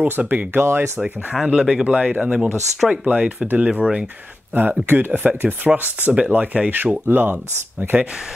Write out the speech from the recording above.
Also bigger guys, so they can handle a bigger blade, and they want a straight blade for delivering good effective thrusts, a bit like a short lance. Okay.